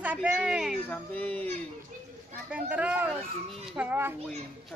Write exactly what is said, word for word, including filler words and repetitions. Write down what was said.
Samping. Samping. Samping terus. Sini. Bawah. Pinter.